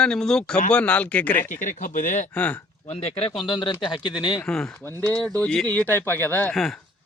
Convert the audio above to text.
ನಿಮ್ದು ಕಬ್ಬ 4 ಎಕರೆ. 4 ಎಕರೆ ಕಬ್ಬಿದೆ. ಒಂದ್ ಎಕರೆಗೆ ಒಂದೊಂದ್ರಂತೆ ಹಾಕಿದೀನಿ. ಒಂದೇ ಡೋಜಿಗೆ ಈ ಟೈಪ್ ಆಗ್ಯದ.